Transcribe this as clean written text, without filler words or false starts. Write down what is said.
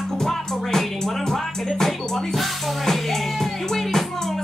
Cooperating when I'm rocking the table while he's operating. You waited this long.